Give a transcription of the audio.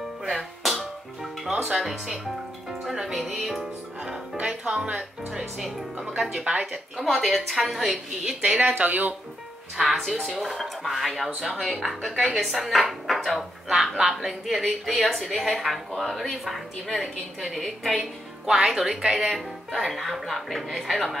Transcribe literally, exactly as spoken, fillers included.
好靚，攞上嚟先，將裏面啲誒雞湯咧出嚟先，咁啊跟住擺喺隻碟。咁我哋趁佢熱熱地咧，就要搽少少麻油上去。啊，個雞嘅身咧就立立令啲啊！你你有時你喺行過嗰啲飯店咧，你見佢哋啲雞掛喺度啲雞咧都係立立令嘅，你睇落咪。